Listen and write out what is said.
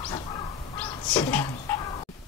違う。